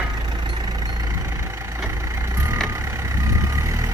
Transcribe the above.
(no speech)